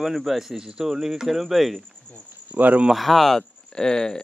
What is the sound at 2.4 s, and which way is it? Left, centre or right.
Speech, right.